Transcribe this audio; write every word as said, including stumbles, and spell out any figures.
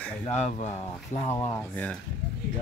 I love uh, flowers. Yeah.